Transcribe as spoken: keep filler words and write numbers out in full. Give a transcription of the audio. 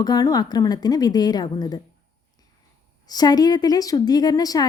രോഗാണു ആക്രമണത്തിന് വിധേയരാകുന്നത്. ശരീരത്തിലെ ശുദ്ധീകരണശാല.